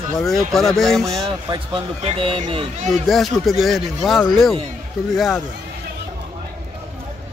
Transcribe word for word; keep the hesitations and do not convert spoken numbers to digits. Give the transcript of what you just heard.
Valeu, parabéns. Amanhã participando do P D M aí. Do décimo P D M, valeu. Muito obrigado.